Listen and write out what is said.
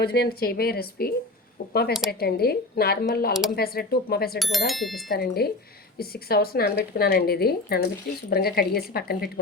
రోజు నేను చేయబోయే రెసిపీ ఉప్మా పెసరట్టు అండి. నార్మల్ అల్లం పెసరట్టు, ఉప్మా పెసరట్టు కూడా చూపిస్తానండి. ఇది 6 అవర్స్ నానబెట్టుకున్నానండి. ఇది నానబెట్టి శుభ్రంగా కడిగేసి పక్కన పెట్టుకున్నాను.